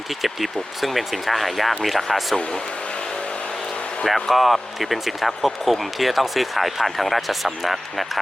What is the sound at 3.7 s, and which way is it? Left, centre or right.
Vehicle, left.